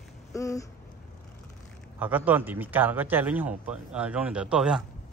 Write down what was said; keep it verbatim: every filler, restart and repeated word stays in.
Ừ. Họ có tuần thì mình cả nó có chạy luôn như hồ rong lên được tôi ha.